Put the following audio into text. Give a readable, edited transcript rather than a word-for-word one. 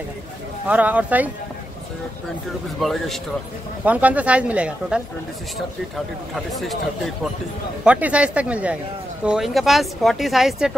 और size 20 rupees बढ़ेगा extra. कौन कौन सा साइज मिलेगा टोटल? 26, 30, 32, 36, 38, 40। 40 size तक मिल जाएगा। तो इनके पास 40 साइज से।